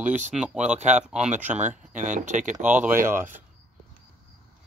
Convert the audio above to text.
Loosen the oil cap on the trimmer and then take it all the way off.